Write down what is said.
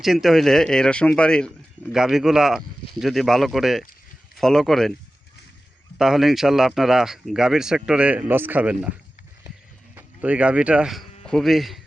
চিনতে হইলে এই রেশমবাড়ির গাভীগুলা যদি ভালো করে ফলো করেন তাহলে ইনশাল্লাহ আপনারা গাভীর সেক্টরে লস খাবেন না। তো এই গাভীটা খুবই